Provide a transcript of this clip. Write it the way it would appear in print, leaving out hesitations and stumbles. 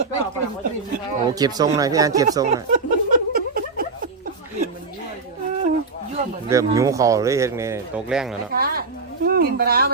โอ้เก็บทรงหน่อยพี่แอนเก็บทรงหน่อย เริ่มหิวคอเลยเฮ็ดนี่ตกแรงแล้วเนาะ กินปลาร้า